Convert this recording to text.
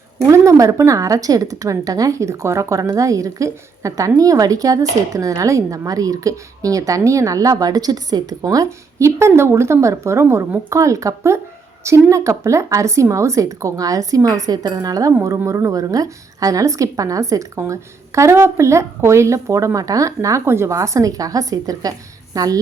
உளுந்தம்பருப்பு நான் அரைச்சி எடுத்துகிட்டு வந்துட்டேங்க. இது கொர கொரன்னு தான் இருக்குது. நான் தண்ணியை வடிக்காத சேர்த்துனதுனால இந்த மாதிரி இருக்குது. நீங்கள் தண்ணியை நல்லா வடிச்சிட்டு சேர்த்துக்கோங்க. இப்போ இந்த உளுத்தம்பருப்பு ஒரு 3/4 கப்பு சின்ன கப்பில் அரிசி மாவு சேர்த்துக்கோங்க. அரிசி மாவு சேர்த்துறதுனால தான் மொறு மொறுன்னு வருங்க. அதனால் ஸ்கிப் பண்ணாத சேர்த்துக்கோங்க. கருவேப்பிலை கோயிலில் போட மாட்டாங்க, நான் கொஞ்சம் வாசனைக்காக சேர்த்துருக்கேன். நல்லா.